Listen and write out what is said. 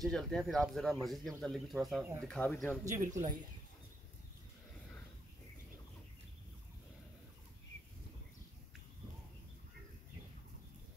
चलते हैं, फिर आप ज़रा मस्जिद के मतलब भी थोड़ा सा दिखा भी दें। जी बिल्कुल, आइए।